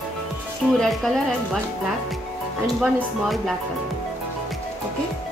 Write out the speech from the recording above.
Two red color and one black and one small black color. Okay.